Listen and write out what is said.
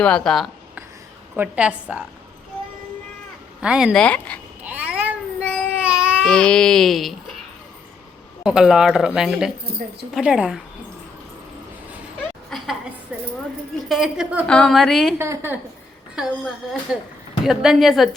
వాక కొట్టేస్తా. ఏందే? ఏ ఒక ఆర్డర్ వెంకటే పడ్డాడా? అసలు ఓపిక లేదు. మరి యుద్ధం చేసి.